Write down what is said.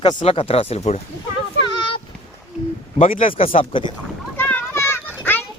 कसला खतरा असेल पुढे? बघितलंस का साप कधी तू?